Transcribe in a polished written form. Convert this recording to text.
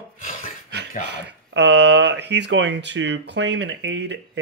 My God. He's going to claim and aid